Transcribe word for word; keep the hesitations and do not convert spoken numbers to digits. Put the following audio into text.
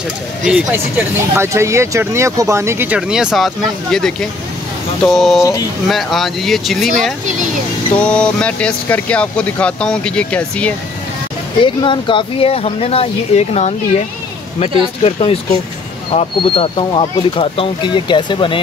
अच्छा ठीक। स्पाइसी चटनी। अच्छा, ये चटनी है, खुबानी की चटनी है साथ में, ये देखें। तो मैं, हाँ जी, ये चिली में है, तो मैं टेस्ट करके आपको दिखाता हूँ कि ये कैसी है। एक नान काफ़ी है, हमने ना ये एक नान ली है। मैं टेस्ट करता हूँ इसको, आपको बताता हूँ, आपको दिखाता हूँ कि ये कैसे बने।